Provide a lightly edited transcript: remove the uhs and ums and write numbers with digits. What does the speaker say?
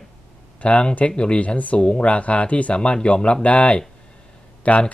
ทั้งเทคโนโลยีชั้นสูงราคาที่สามารถยอมรับได้ การ